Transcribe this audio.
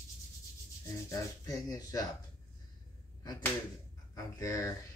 And I was picking this up. I did out there.